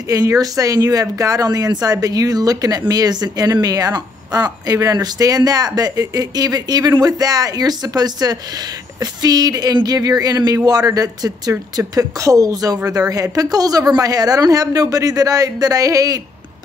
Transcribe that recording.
And you're saying you have God on the inside, but you looking at me as an enemy. I don't even understand that. But even with that, you're supposed to feed and give your enemy water to put coals over their head. Put coals over my head. I don't have nobody that I hate.